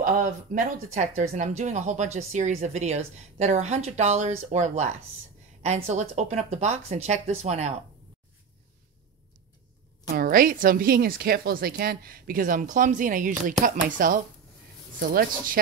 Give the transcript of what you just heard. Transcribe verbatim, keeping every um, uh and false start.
Of metal detectors, and I'm doing a whole bunch of series of videos that are a hundred dollars or less. And so let's open up the box and check this one out. All right, so I'm being as careful as I can because I'm clumsy and I usually cut myself. So let's check.